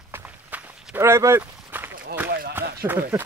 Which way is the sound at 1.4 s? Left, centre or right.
Right.